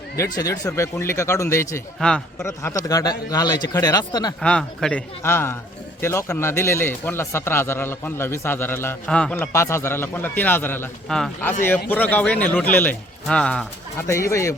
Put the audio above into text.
150-150 रुपये कुंडलिका काढून द्यायचे. परत हातात घालायचे खडे असतं ना. हा, खडे. हा, ते लोकांना दिलेले, कोणाला 17,000ला, कोणाला 20,000ला, कोणाला 5,000ला, कोणाला 3,000ला. असं हे पुरं गाव यांनी लुटलेलं आहे. हा हा आता ही बाई.